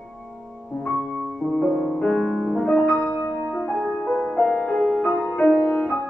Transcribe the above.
(no speech)